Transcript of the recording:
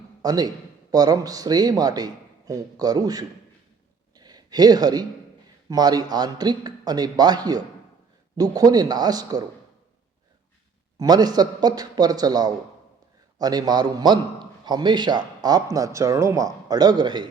અને પરમ શ્રેય માટે હું કરું છું. હે હરિ, મારી આંતરિક અને બાહ્ય દુઃખોને નાશ કરો, મને સત્પથ પર ચલાવો અને મારું મન હંમેશા આપના ચરણોમાં અડગ રહે.